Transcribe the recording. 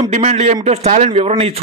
డిమాండ్లు ఏమిటో స్టాలిన్ వివరణ.